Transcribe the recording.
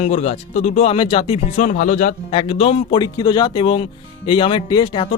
ম্যাঙ্গোর গাছ। তো দুটো আমের জাতি ভীষণ ভালো জাত, একদম পরীক্ষিত জাত, এবং এই আমের টেস্ট এত।